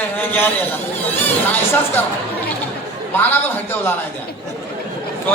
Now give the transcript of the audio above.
हे घ्या रे याला. नाहीसाच करा, मला पण हटवला नाही त्या.